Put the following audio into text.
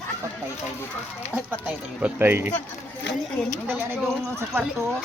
Patay tayo dito. Ay, patay tayo dito. Patay. Dali, dali, dali, sa kwarto.